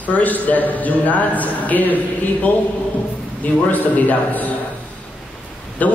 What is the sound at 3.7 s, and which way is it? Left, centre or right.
Speech, left.